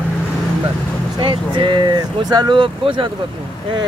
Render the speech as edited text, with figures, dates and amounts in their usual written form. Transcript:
Vale. Un saludo, ¿cómo se llama tu papi?